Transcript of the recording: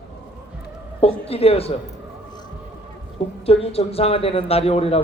복귀되어서 국정이 정상화되는 날이 오리라고.